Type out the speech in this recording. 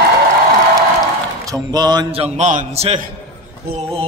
정관장 만세.